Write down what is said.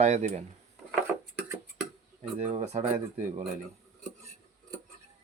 দিবেন। এই যে এভাবে ছাড়াইয়া দিতে হইব লাইলি।